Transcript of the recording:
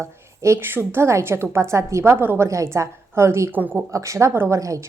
एक शुद्ध गाईच्या तुपाचा दिवा बरोबर घ्यायचा, हळदी कुंकू अक्षदाबरोबर घ्यायच्या.